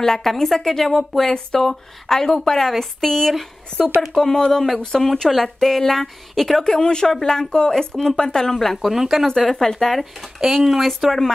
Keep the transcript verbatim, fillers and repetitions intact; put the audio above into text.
La camisa que llevo puesto, algo para vestir, súper cómodo, me gustó mucho la tela y creo que un short blanco es como un pantalón blanco, nunca nos debe faltar en nuestro armario.